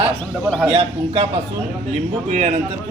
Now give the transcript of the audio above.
या कुंकापासून लिंबू पिळल्यानंतर.